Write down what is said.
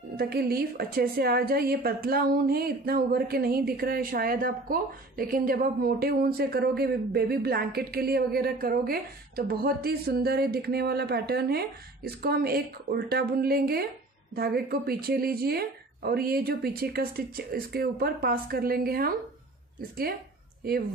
ताकि लीफ अच्छे से आ जाए। ये पतला ऊन है, इतना उभर के नहीं दिख रहा है शायद आपको, लेकिन जब आप मोटे ऊन से करोगे, बेबी ब्लैंकेट के लिए वगैरह करोगे तो बहुत ही सुंदर है दिखने वाला पैटर्न है। इसको हम एक उल्टा बुन लेंगे, धागे को पीछे लीजिए और ये जो पीछे का स्टिच इसके ऊपर पास कर लेंगे हम। इसके ये।